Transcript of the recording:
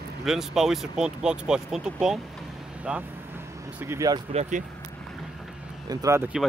julianospauister.blogspot.com, tá? Vamos seguir viagem por aqui. A entrada aqui vai